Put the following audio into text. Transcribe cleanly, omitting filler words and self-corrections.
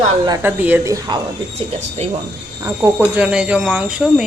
জানলাটা দিয়ে দিই, হাওয়া দিচ্ছে, গ্যাসটাই বন্ধ। আর কোকোর জন্য এই যে মাংস, মেয়ে।